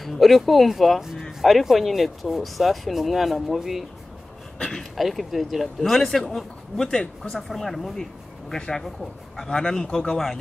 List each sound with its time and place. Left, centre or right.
0.0 s speech: centre
4.9 s a man's voice: centre